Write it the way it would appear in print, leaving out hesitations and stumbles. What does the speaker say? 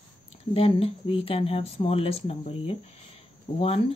Then we can have smallest number here, 1.